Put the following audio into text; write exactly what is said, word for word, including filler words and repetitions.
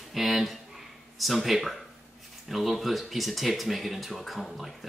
And some paper and a little piece of tape to make it into a cone like this.